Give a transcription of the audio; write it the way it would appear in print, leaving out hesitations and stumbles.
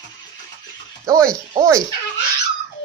Ой, ой.